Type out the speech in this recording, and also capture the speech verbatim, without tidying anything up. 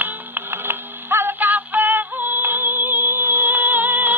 Al café.